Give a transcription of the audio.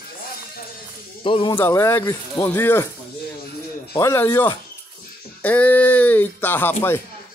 Todo mundo alegre. Bom dia. Bom dia, bom dia. Olha aí, ó. Eita, rapaz.